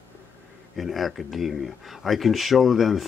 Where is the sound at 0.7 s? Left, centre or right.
Centre.